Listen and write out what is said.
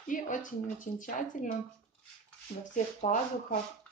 И очень-очень тщательно во всех пазухах.